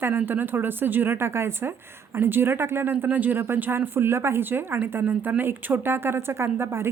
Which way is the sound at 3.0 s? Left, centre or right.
Right.